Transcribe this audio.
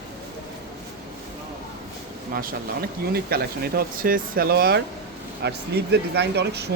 মাশাআল্লাহ, অনেক unique collection. এটা হচ্ছে সালোয়ার আর স্লিভসের ডিজাইনটা অনেক।